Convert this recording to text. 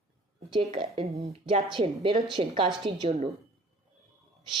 যে যাচ্ছেন, বেরোচ্ছেন কাজটির জন্য।